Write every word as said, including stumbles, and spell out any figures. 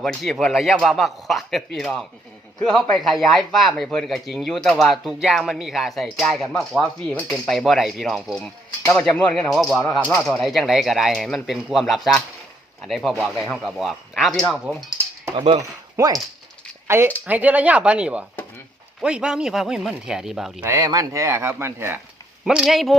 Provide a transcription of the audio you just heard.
บัญชีเพิ่นละอย่าว่ามาขวาเด้อพี่น้อง คือเขาไปขยายฟาร์มให้เพิ่นก็จริงอยู่แต่ว่าทุกอย่างมันมีค่าใช้จ่ายกันมาขอฟรีมันเป็นไปบ่ได้พี่น้องผม แต่ว่าจำนวนเงินเขาก็บอกเนาะครับเนาะเท่าใดจังใดก็ได้ให้มันเป็นความลับซะ อันใดพอบอกได้เฮาก็บอกอ้าวพี่น้องผมมาเบิ่งห้วย ไอ้ให้เทละยาปานนี้บ่ โอ้ยบ่าวมีว่าบ่มันแท้ดิบ่าวดิ แท้มันแท้ครับมันแท้ มันใหญ่โพ